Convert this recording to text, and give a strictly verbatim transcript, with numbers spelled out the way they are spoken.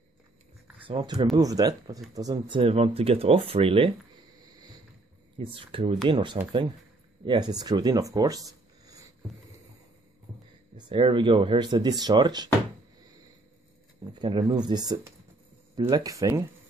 So I want to remove that, but it doesn't uh, want to get off really. It's screwed in or something. Yes, it's screwed in, of course. Yes, here we go. Here's the discharge. You can remove this black thing.